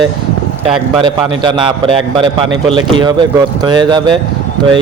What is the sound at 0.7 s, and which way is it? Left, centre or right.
Speech, centre.